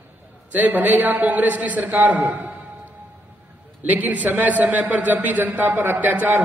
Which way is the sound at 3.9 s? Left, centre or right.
Right.